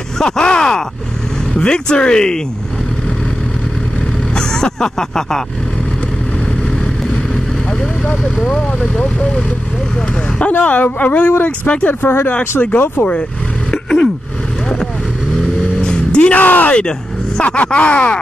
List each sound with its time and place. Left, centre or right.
0.2 s speech: centre
4.4 s speech: centre
8.5 s speech: left
10.4 s speech: left
11.9 s speech: left
13.7 s a sound: centre
15.8 s music: centre; by 16.7 s left
17.4 s speech: left